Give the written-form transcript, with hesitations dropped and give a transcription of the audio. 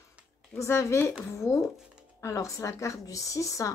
Vous avez, vous, alors c'est la carte du 6,